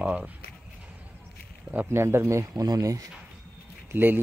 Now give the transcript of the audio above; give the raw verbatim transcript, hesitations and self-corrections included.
और अपने अंडर में उन्होंने ले ली।